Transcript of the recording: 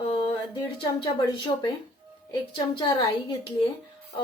1.5 चमचा बडीशोप आहे, 1 चमचा राई घेतली आहे.